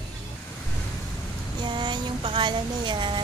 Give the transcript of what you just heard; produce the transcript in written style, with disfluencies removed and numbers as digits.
Yan, yung pangalan na yan.